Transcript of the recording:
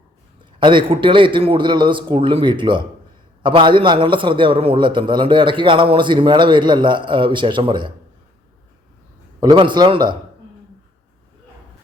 അതെ, കുട്ടികളെ ഏറ്റവും കൂടുതലുള്ളത് സ്കൂളിലും വീട്ടിലുമാണ്. അപ്പോൾ ആദ്യം ഞങ്ങളുടെ ശ്രദ്ധ അവരുടെ മുകളിൽ എത്തേണ്ടത്, അല്ലാണ്ട് ഇടയ്ക്ക് കാണാൻ പോണ സിനിമയുടെ പേരിലല്ല വിശേഷം പറയാം. വല്ല മനസ്സിലാവണ്ട?